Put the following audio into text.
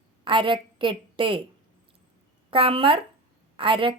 അരക്കെട്ട്. കമർ.